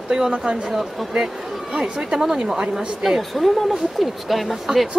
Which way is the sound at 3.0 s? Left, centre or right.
Centre.